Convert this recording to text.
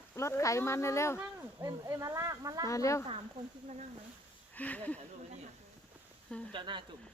ลดไขมันเร็ว นั่งเอ้ยเอ้ยมาลากมาลาก มาเร็ว สามคนคิดมานั่งไหม จะหน้าจุ่ม